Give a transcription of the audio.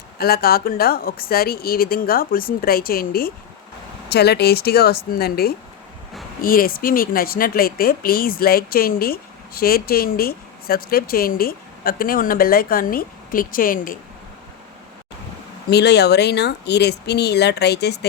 అలా కాకుండా ఒకసారి ఈ విధంగా పులుసుని ట్రై చేయండి, చాలా టేస్టీగా వస్తుందండి. ఈ రెసిపీ మీకు నచ్చినట్లయితే ప్లీజ్ లైక్ చేయండి, షేర్ చేయండి, సబ్స్క్రైబ్ చేయండి. పక్కనే ఉన్న బెల్ ఐకాన్ని క్లిక్ చేయండి. మీలో ఎవరైనా ఈ రెసిపీని ఇలా ట్రై చేస్తే.